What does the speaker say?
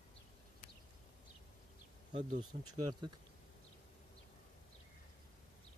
Hadi dostum çık artık.